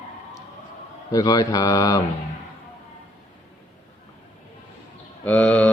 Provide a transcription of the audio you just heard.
ค่อยๆทำ